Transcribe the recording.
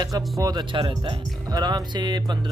Backup बहुत अच्छा रहता है, आराम से 15।